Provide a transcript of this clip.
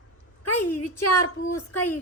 काही विचारपूस काही.